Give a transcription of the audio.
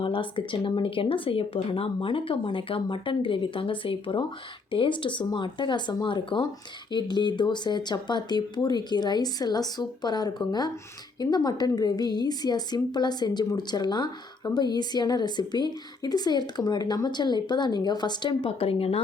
Bala's kitchen. நம்ம இன்றைக்கி என்ன செய்ய போகிறோன்னா, மணக்க மணக்க மட்டன் கிரேவி தாங்க செய்ய போகிறோம். டேஸ்ட்டு சும்மா அட்டகாசமாக இருக்கும். இட்லி, தோசை, சப்பாத்தி, பூரிக்கு ரைஸ் எல்லாம் சூப்பராக இருக்குங்க. இந்த மட்டன் கிரேவி ஈஸியாக சிம்பிளாக செஞ்சு முடிச்சிடலாம். ரொம்ப ஈஸியான ரெசிபி. இது செய்கிறதுக்கு முன்னாடி நம்ம சேனலை இப்போ தான் நீங்கள் ஃபஸ்ட் டைம் பார்க்குறீங்கன்னா